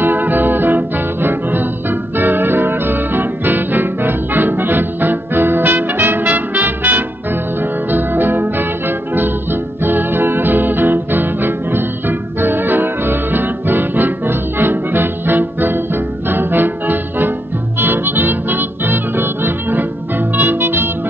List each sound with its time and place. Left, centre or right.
0.0 s music: right